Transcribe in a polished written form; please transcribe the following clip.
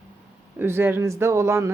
Üzerinizde olan.